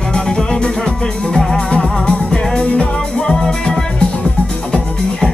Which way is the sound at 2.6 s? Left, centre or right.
Left.